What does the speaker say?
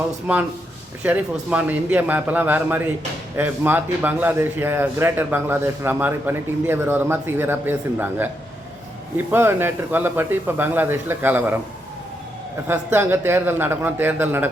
உஸ்மான், ஷெரீஃப் உஸ்மான் இந்திய மேப்பெல்லாம் வேறு மாதிரி மாற்றி பங்களாதேஷ் கிரேட்டர் பங்களாதேஷ்ன்ற மாதிரி பண்ணிவிட்டு இந்திய விரோதமாக தீவிரமாக பேசியிருந்தாங்க. இப்போ நேற்று கொல்லப்பட்டு இப்போ பங்களாதேஷில் கலவரம். ஃபஸ்ட்டு அங்கே தேர்தல் நடக்கணும்.